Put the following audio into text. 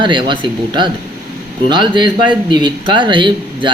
રહેવાસી બોટાદ, કૃણાલ જયેશભાઈ દિવિતકાર રહે.